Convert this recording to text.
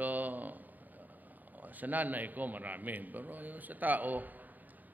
So, sa nanay ko marami, pero yung sa tao,